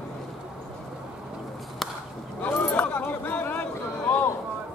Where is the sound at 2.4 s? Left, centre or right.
Left.